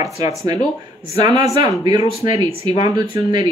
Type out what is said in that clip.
Բարձրացնելու զանազան վիրուսներից, հիվանդություններից։